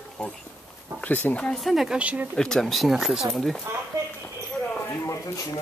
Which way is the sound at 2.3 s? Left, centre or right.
Centre.